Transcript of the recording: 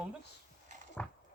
Olduk.